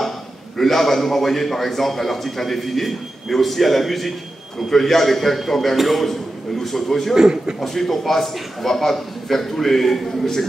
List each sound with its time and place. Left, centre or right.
0.6 s a man's voice: centre
7.2 s a man's voice: right
7.6 s a man's voice: centre